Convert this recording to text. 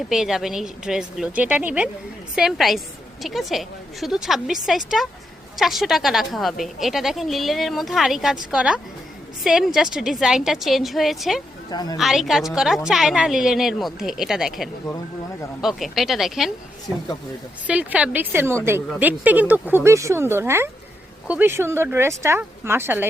পেয়ে যাবেন এই ড্রেসগুলো, যেটা নেবেন সেম প্রাইস, ঠিক আছে? শুধু 26 সাইজটা 400 টাকা রাখা হবে। এটা দেখেন লিলেনের মধ্যে আরি কাজ করা, সেম জাস্ট ডিজাইনটা চেঞ্জ হয়েছে, আরি কাজ করা চায়না লিলেনের মধ্যে। এটা দেখেন, ওকে, এটা দেখেন সিল্ক কাপড়, এটা সিল্ক ফ্যাব্রিক্স এর মধ্যে, দেখতে কিন্তু খুবই সুন্দর। হ্যাঁ, খুবই সুন্দর ড্রেসটা, মাশাআল্লাহ।